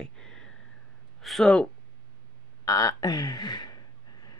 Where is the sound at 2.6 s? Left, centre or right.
Centre.